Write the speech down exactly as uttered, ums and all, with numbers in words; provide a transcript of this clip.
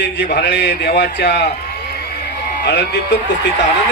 जी भाडळे देवाच्या आळंदीतून कुस्तीचा आनंद.